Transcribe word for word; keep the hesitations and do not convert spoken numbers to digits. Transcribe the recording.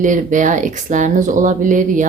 Və ya eksləriniz ola bilir, ya.